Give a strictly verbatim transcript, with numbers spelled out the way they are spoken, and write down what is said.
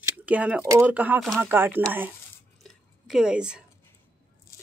कि हमें और कहाँ कहाँ काटना है। Okay guys.